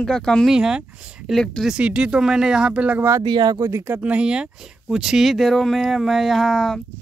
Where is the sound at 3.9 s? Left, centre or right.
Right.